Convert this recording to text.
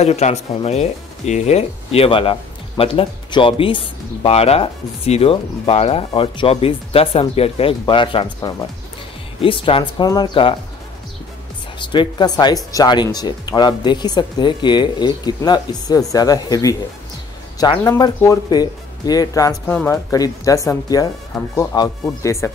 जो ट्रांसफार्मर है ये है ये वाला, मतलब 24 12 0 12 और 24 10 एम्पियर का एक बड़ा ट्रांसफार्मर। इस ट्रांसफार्मर का सबस्ट्रेट का साइज 4 इंच है और आप देख ही सकते हैं कि ये कितना इससे ज़्यादा हैवी है। 4 नंबर कोर पे ये ट्रांसफार्मर करीब 10 एम्पियर हमको आउटपुट दे सकता।